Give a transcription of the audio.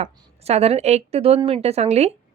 साधारण 1 ते 2 मिनटं चांगली.